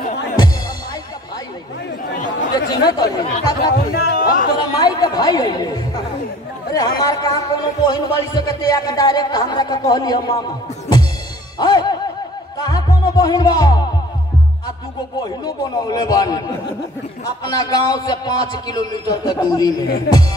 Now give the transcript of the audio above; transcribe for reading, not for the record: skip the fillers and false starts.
माई का भाई है ये चिन्हत हई हम तोरा माई का भाई है। अरे हमार कहाँ कोनो बहिन बड़ी से कहते या के डायरेक्ट हमरा के कहली हम मामा। है कहाँ कोनो बहिन बा? आ दूगो बहिनो बनौले बानी अपना गांव से 5 किलोमीटर के दूरी में।